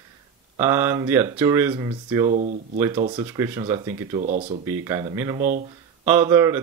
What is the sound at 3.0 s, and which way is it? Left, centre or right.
Speech, centre.